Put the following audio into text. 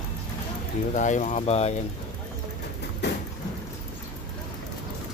Dito tayo mga kabayan.